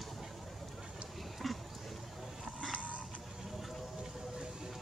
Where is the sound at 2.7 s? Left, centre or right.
Left.